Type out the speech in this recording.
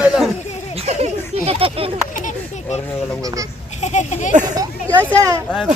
কি হয়েছে?